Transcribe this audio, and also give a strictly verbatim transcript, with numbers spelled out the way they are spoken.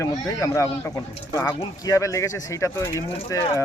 মধ্যেই আমরা আগুনটা কন্ট্রোল করি। আগুন কীভাবে লেগেছে সেইটা তো এই মুহূর্তে।